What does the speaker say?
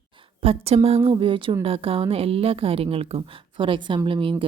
പച്ചമാങ്ങ ഉപയോഗിച്ച് ഉണ്ടാക്കാവുന്ന എല്ലാ കാര്യങ്ങൾക്കും, ഫോർ എക്സാമ്പിൾ മീൻ.